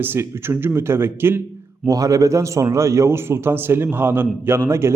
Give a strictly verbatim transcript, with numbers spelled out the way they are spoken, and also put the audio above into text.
Üçüncü Mütevekkil muharebeden sonra Yavuz Sultan Selim Han'ın yanına gelerek.